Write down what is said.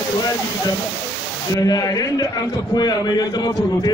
Jawabi da yaren da an ka koya mai ya zama.